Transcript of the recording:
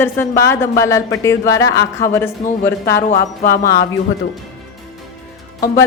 દર્શન બાદ અંબાલાલ પટેલ દ્વારા આખા વર્ષનો વર્તારો આપવામાં આવ્યો હતો.